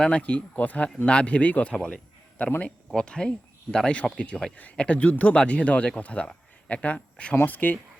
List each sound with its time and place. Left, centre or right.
0.0 s speech: left
2.9 s speech: centre
7.3 s speech: left